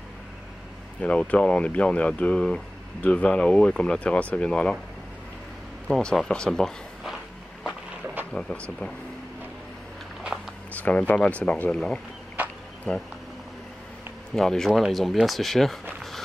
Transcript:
Et la hauteur, là, on est bien, on est à 2,20 là-haut, et comme la terrasse, elle viendra là. Non, ça va faire sympa. Ça va faire sympa. C'est quand même pas mal ces bargelles là. Ouais. Regarde les joints là, ils ont bien séché.